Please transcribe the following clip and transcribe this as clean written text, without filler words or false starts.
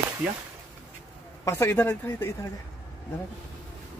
या पास्टर, इधर इधर इधर इधर इधर।